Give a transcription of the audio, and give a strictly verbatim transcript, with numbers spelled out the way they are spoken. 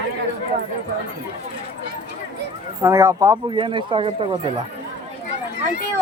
ನನಗೆ ಆ ಪಾಪುಗೆ ಏನು ಇಷ್ಟ ಆಗುತ್ತೆ ಗೊತ್ತಿಲ್ಲ. ಆಂಟಿ.